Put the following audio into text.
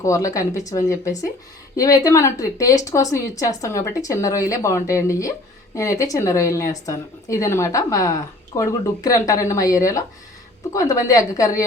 కూరలో కనిపించవని చెప్పేసి. ఇవైతే మనం టేస్ట్ కోసం యూజ్ చేస్తాం కాబట్టి చిన్న రొయ్యలే బాగుంటాయండి ఇవి. నేనైతే చిన్న రొయ్యలనే వేస్తాను. ఇదనమాట మా కోడిగుడ్డు ఉక్కిరి అంటారండి మా ఏరియాలో. కొంతమంది ఎగ్ కర్రీ.